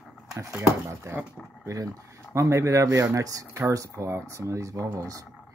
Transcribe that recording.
I forgot about that. We didn't. Well, maybe that'll be our next cars to pull out, some of these Volvos.